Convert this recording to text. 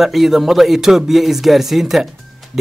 Ciidamada Itoobiya isgaarsiinta.